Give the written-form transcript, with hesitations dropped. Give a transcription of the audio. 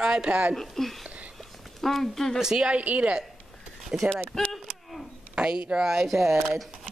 iPad. See, I eat it. Until I eat your iPad.